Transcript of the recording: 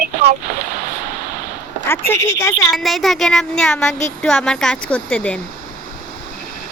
আচ্ছা ঠিক আছে, আন্দাই থাকেন আপনি, আমাকে একটু আমার কাজ করতে দেন।